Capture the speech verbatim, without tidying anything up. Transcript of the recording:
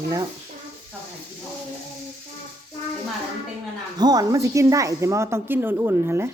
แล้ว เข้าไปกินหอมเลย มาแล้วมันเต็งมานำ ห่อนมันสิกินได้แต่มาต้องกินอุ่นๆหั่นแหละ